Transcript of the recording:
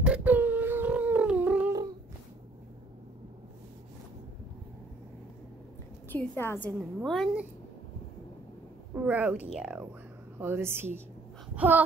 2001 Rodeo Odyssey. Ha!